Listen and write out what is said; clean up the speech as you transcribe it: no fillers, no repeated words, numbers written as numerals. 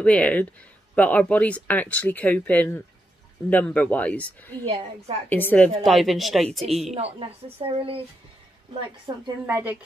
Weird, but our body's actually coping number wise. Yeah, exactly. Instead of diving straight to eat. It's not necessarily like something medically.